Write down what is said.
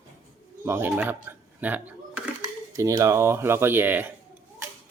มองเห็นไหมครับนะฮะ ทีนี้เราก็แย่